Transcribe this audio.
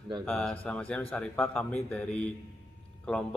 Selamat siang Miss Arifa, kami dari kelompok